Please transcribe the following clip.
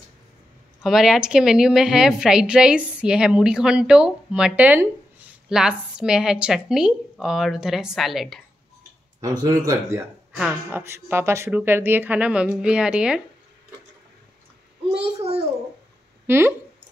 हमारे आज के मेन्यू में है फ्राइड राइस, ये है मुड़ी घंटो, मटन, लास्ट में है चटनी और उधर है सैलेड। हम शुरू कर दिया। हाँ, अब पापा शुरू कर दिए खाना, मम्मी भी आ रही है।